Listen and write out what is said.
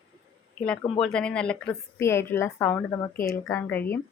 ഇളക്കുമ്പോൾ തന്നെ നല്ല ക്രിസ്പി ആയിട്ടുള്ള സൗണ്ട് നമുക്ക് കേൾക്കാൻ കഴിയും.